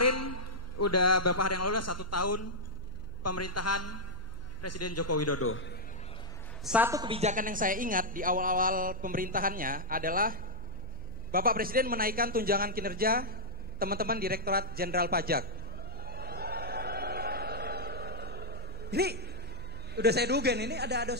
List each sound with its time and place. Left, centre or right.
0.0 s a man's voice: left
6.6 s a woman's voice: centre; by 15.4 s right
16.0 s a sound: right
20.0 s a man's voice: right